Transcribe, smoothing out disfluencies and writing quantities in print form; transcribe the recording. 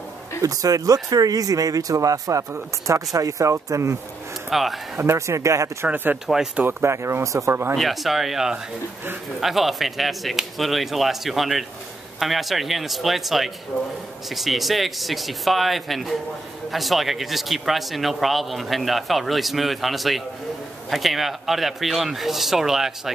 So it looked very easy maybe to the last lap. Talk us how you felt, and I've never seen a guy have to turn his head twice to look back. Everyone was so far behind you. Yeah, sorry. I felt fantastic, literally until the last 200. I mean, I started hearing the splits like 66, 65, and I just felt like I could just keep pressing, no problem. And I felt really smooth, honestly. I came out of that prelim just so relaxed. Like.